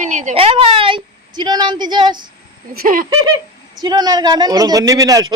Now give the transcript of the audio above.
এ ভাই চিরন আনতে যাস, চিরনের গার্ডেন ওরকম করে নিবি না।